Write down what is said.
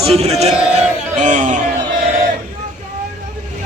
സ്റ്റീഫനച്ചൻ.